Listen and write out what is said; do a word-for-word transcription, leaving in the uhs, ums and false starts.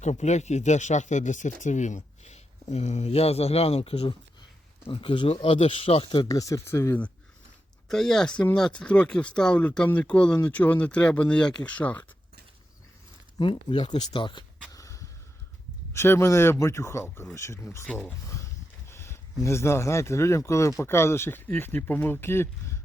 В комплекті йде шахта для серцевини. Е, Я заглянув, кажу, кажу, а де ж шахта для серцевини? Та я сімнадцять років ставлю, там ніколи нічого не треба, ніяких шахт. Ну, якось так. Ще й мене обматюхав, коротше, одним словом. Не знаю, знаєте, людям, коли показуєш їх, їхні помилки,